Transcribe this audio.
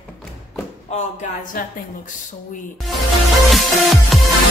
Oh, guys, that thing looks sweet.